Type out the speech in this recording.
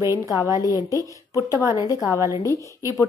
Main కావాలి అంటే పుట్టమ అనేది కావాలండి. ఈ